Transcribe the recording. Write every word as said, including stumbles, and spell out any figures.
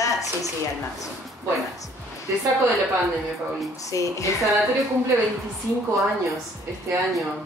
Sí, sí, al máximo. Bueno, te saco de la pandemia, Paulina. Sí. El sanatorio cumple veinticinco años este año.